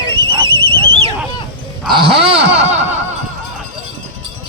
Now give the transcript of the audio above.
ఆహా!